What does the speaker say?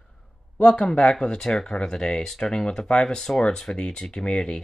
Welcome back with the tarot card of the day, starting with the Five of Swords for the YouTube community.